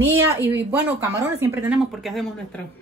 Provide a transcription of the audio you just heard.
Y bueno, camarones siempre tenemos porque hacemos nuestro.